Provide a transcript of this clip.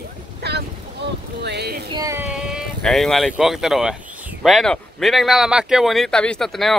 Tampoco es. Hay un helicóptero. Bueno, miren nada más qué bonita vista tenemos.